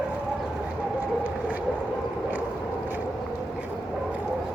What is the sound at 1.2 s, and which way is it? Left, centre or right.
Vehicle, right.